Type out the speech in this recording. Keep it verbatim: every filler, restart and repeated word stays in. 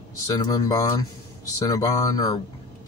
Cinnamon Bun, Cinnabon, or